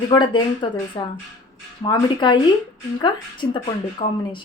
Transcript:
ఇది కూడా దేనితో తెలుసా? మామిడికాయ ఇంకా చింతపండు కాంబినేషన్.